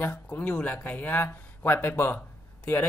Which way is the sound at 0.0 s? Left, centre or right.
Left.